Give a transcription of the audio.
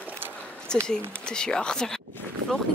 Te zien. Het is hierachter. Ik vlog niet.